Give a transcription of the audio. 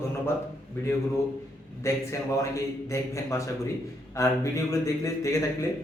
ধন্যবাদ। ভিডিওগুলো দেখছেন বা অনেকেই দেখবেন বা আশা করি। আর ভিডিওগুলো দেখে থাকলে।